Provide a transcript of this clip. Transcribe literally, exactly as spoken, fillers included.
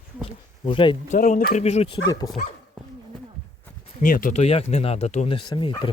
Уже й- зараз вони прибіжуть сюди, походу. Ні, то то як не треба, то вони самі.